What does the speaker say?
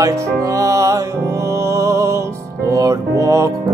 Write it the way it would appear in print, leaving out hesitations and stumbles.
Trials, Lord, walk.